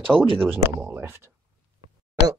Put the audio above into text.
I told you there was no more left. Well,